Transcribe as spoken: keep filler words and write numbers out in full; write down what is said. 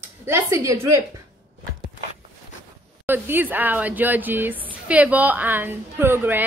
Let's see the drip. So these are our judges, Favor and Progress.